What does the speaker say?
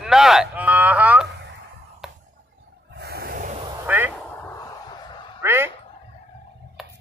Not. Uh-huh. See? Read.